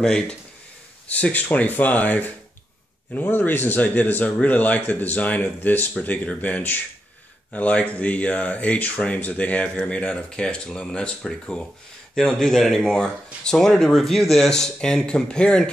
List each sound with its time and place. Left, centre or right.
0.0 s speech: centre
1.0 s speech: left